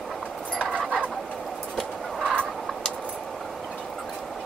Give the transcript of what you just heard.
(no speech)